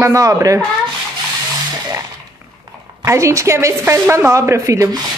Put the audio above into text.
Manobra. A gente quer ver se faz manobra, filho.